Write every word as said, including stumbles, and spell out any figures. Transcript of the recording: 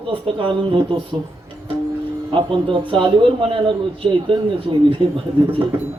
असतं का आनंद होत असतो? आपण तर चालीवर म्हणायला लागलो, चैतन्य चोरीले माझे चैतन्य.